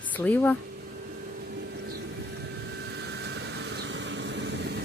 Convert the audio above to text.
Слива.